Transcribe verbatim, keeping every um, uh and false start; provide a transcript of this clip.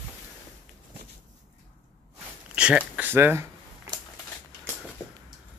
Checks there.